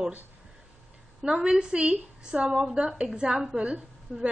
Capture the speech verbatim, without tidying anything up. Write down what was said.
Now we'll see some of the example.